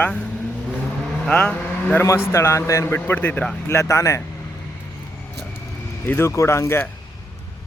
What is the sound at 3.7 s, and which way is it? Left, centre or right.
Speech, left.